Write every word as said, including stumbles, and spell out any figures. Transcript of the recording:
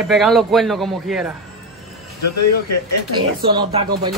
Me pegan los cuernos como quiera. Yo te digo que este Eso no está, compañero.